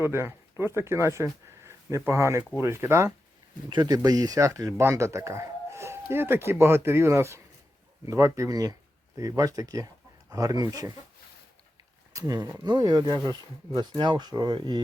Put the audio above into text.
Де. Теж такі наче непогані курочки, да? Чого ти боїшся? Ах ти ж банда така. І такі богатирі у нас два півні. Такі, бач, такі гарнючі. Ну і от я ж засняв, що і.